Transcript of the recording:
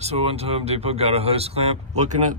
So I went to Home Depot, got a hose clamp. Looking at